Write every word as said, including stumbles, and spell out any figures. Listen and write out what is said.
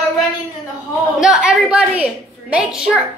Running in the hall. No, everybody, make sure.